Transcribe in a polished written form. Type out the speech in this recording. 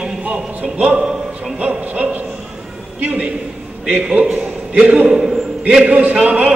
সম্ভব সম্ভব সম্ভব, সব क्यों नहीं? देखो देखो देखो।